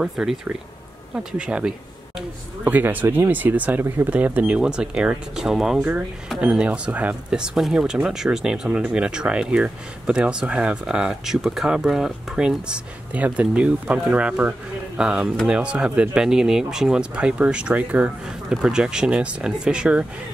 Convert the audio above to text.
$4.33. Not too shabby. Okay guys, so I didn't even see this side over here, but they have the new ones like Eric Killmonger, and then they also have this one here, which I'm not sure his name, so I'm not even going to try it here. But they also have Chupacabra, Prince, they have the new Pumpkin Wrapper, then they also have the Bendy and the Ink Machine ones, Piper, Striker, the Projectionist, and Fisher.